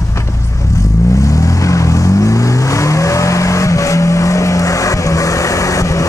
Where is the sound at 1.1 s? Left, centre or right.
Left.